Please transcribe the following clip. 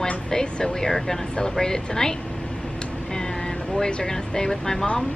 Wednesday, so we are going to celebrate it tonight. And the boys are going to stay with my mom.